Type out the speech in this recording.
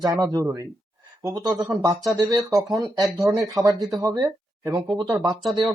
জানা জরুরি। কবুতর যখন বাচ্চা দেবে তখন এক ধরনের খাবার দিতে হবে এবং কবুতর বাচ্চা দেওয়ার।